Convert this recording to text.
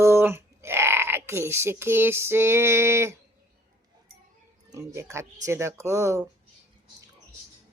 খেয়েছে খেয়েছে, যে খাচ্ছে দেখো।